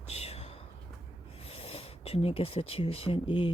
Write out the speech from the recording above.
주님께서 지으신 이